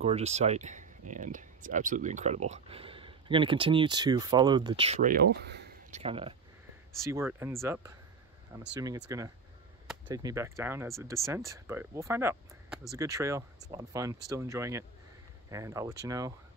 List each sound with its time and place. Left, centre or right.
0.0 s speech: right
5.9 s speech: centre